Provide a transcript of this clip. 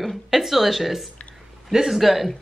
It's delicious. This is good.